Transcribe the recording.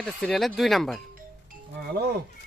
এটা সিরিয়ালের 2 number. Hello.